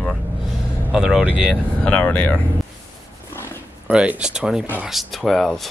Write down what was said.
We're on the road again an hour later. Right, it's 20 past 12.